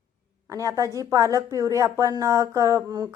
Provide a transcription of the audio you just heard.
आणि आता जी पालक प्युरी आपण.